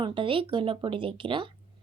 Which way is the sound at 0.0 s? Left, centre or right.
Right.